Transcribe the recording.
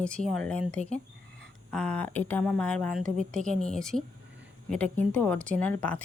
নিয়েছি অনলাইন থেকে, আর এটা আমার মায়ের বান্ধবীর থেকে নিয়েছি। এটা কিন্তু অরিজিনাল বাঁধ।